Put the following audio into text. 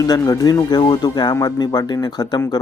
ઈસુદાન ગઢવીનું કહેવું હતું કે આમ આદમી પાર્ટીને ખતમ કરવા.